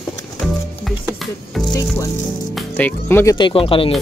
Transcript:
This is the take one. Take, mag-take one ka rin.